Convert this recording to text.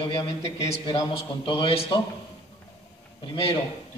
Obviamente, ¿qué esperamos con todo esto? Primero,